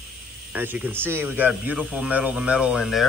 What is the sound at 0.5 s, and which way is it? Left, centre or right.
Speech, centre.